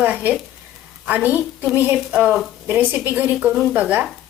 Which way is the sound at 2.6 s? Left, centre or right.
Right.